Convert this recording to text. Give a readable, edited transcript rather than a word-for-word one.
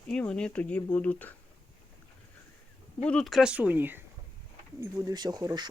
І вони тоді будуть красуні. І буде все хорошо.